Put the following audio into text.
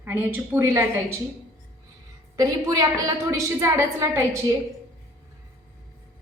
आणि याची पुरी लाटायची. तर ही पुरी आपल्याला थोडीशी जाडच लाटायची आहे.